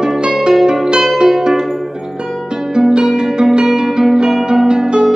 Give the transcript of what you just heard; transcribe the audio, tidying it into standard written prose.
(no speech)